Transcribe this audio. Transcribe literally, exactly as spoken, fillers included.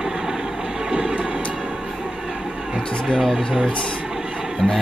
Let's just get all the turrets. And then.